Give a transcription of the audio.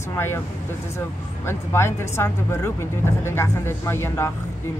Vir my, dit is 'n baie interessante beroep en toe het ek gedink ek gaan dit maar eendag doen.